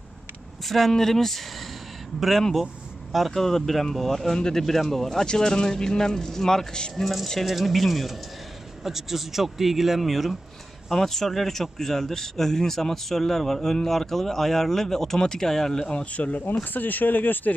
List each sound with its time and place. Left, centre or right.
0.7 s a man's voice: centre
4.6 s a man's voice: centre
5.2 s speech: centre
7.4 s a man's voice: centre; by 16.2 s left
16.2 s speech: left
16.7 s speech: left